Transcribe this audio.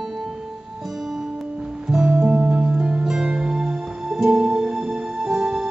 (no speech)